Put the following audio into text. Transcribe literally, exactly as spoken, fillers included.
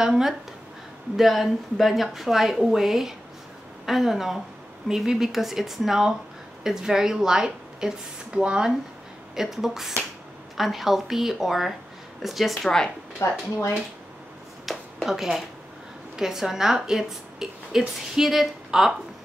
Banget dan banyak fly away. I don't know, maybe because it's now it's very light, it's blonde, it looks unhealthy, or it's just dry. But anyway, okay okay so now it's it's heated up.